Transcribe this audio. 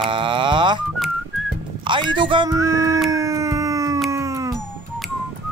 아이도감.